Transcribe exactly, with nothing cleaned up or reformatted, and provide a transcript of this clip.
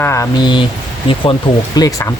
มีมีคนถูกเลขสาม